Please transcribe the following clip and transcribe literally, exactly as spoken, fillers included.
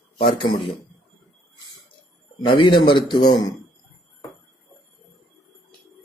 பார்க்க முடியும். நவீன மருத்துவம்.